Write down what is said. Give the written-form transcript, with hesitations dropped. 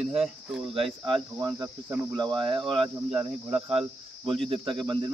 है। तो गाइस आज भगवान का फिर से हमें बुलावा आया है और आज हम जा रहे हैं घोड़ाखाल गोलजू देवता के मंदिर में।